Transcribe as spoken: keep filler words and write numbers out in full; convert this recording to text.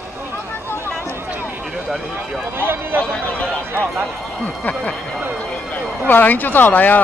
我把人就早来啊。